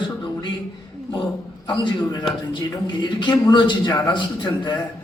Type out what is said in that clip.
우리 뭐 방직업이라든지 이런 게 이렇게 무너지지 않았을 텐데.